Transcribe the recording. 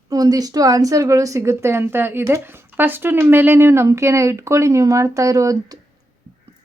ಒಂದಿಷ್ಟು ಆನ್ಸರ್ಗಳು ಸಿಗುತ್ತೆ ಅಂತ ಇದೆ. ಫಸ್ಟು ನಿಮ್ಮ ಮೇಲೆ ನೀವು ನಂಬಿಕೆನ ಇಟ್ಕೊಳ್ಳಿ. ನೀವು ಮಾಡ್ತಾ ಇರೋದು.